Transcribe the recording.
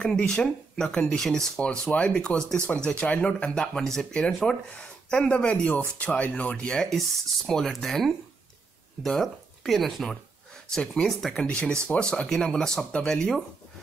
Condition. Now condition is false. Why? Because this one is a child node and that one is a parent node, and the value of child node here is smaller than the parent node. So it means the condition is false. So again I'm gonna swap the value.